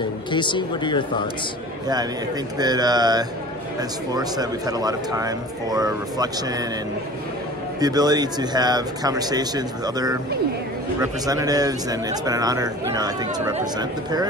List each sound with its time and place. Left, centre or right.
0.3 s speech: centre
2.5 s a man's voice: centre
7.8 s a man's voice: centre